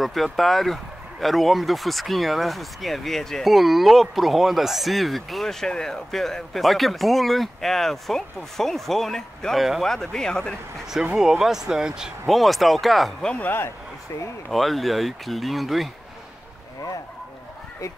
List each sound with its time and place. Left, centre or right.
0.0 s speech: centre
11.1 s speech: centre
12.3 s speech: centre
13.4 s speech: left
14.5 s speech: centre